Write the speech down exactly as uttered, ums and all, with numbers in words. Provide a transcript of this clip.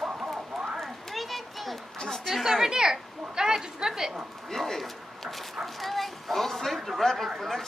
Just This over there. Go ahead, just rip it. Yeah. Don't save the wrapping for next.